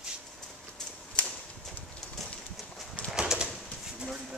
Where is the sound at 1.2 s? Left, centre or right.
Left.